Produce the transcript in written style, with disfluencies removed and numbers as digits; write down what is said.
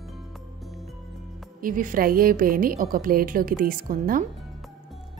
ఇవి ఫ్రై అయిపోయి ఒక ప్లేట్లోకి తీసుకుందాం.